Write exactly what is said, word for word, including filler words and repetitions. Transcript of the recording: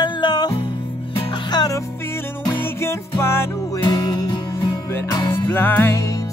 Love, I had a feeling we could find a way, but I was blind.